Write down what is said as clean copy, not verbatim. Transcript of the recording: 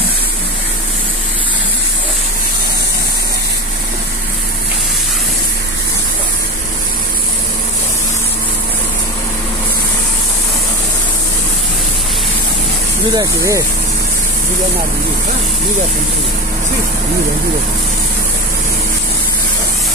Ndure si, ndure na di, ndure si, ndure, ndure.